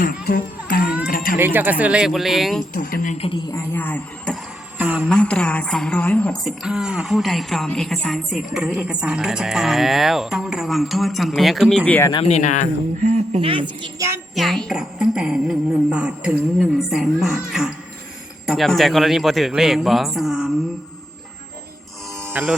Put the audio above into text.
หากพบการกระทำ เล้งเจ้าก็ซื้อเลขบ่เล้ง ถูกดำเนินคดีอาญาตามมาตรา 265 ผู้ใดปลอมเอกสารสิทธิ์หรือเอกสารราชการ ไปแล้ว ต้องระวังโทษจำคุก มันยังคือมีเบียร์นำนี่นะ ตั้งแต่ 6 เดือนถึง 5 ปี และปรับตั้งแต่ 10,000 บาทถึง 100,000 บาทค่ะ ต่อไป ย่ามใจกรณีบ่ถืกเลขบ่ หมายเลข 3 อัน